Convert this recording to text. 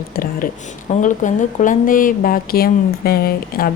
உங்களுக்கு வந்து குழந்தை பாக்கியம்.